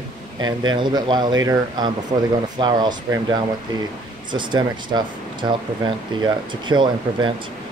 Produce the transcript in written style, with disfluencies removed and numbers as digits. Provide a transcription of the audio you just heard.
And then a little bit while later, before they go into flower, I'll spray them down with the systemic stuff to help prevent the, to kill and prevent